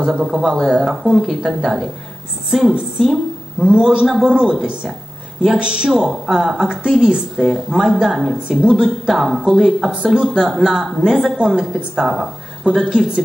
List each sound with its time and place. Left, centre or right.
0.0 s a woman's voice: centre
3.5 s a man's voice: centre